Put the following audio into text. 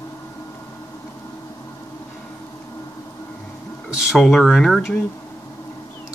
Solar energy?